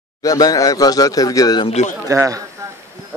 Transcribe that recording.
Ben arkadaşları tebrik edeceğim. Dur. He.